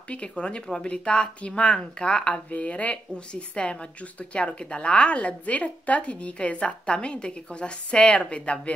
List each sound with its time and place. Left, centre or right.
0.1 s a woman's voice: left